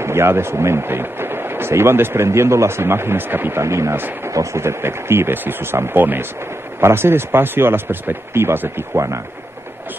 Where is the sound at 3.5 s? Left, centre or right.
Right.